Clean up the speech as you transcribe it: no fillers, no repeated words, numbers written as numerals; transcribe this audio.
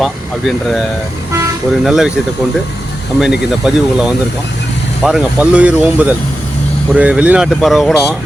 அப்படின்ற ஒரு நல்ல விஷயத்தை கொண்டு நம்ம இன்றைக்கி இந்த பதிவுக்குள்ளே வந்திருக்கோம். பாருங்கள், பல்லுயிர் ஓம்புதல். ஒரு வெளிநாட்டு பறவை கூட.